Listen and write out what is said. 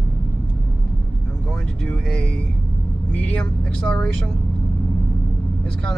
I'm going to do a medium acceleration. Is kind